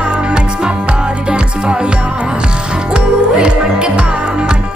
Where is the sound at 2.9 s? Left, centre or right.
Right.